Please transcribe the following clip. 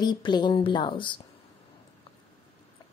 Plain blouse.